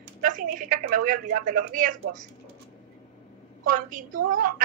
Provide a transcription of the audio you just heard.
No significa que me voy a olvidar de los riesgos. Continúo.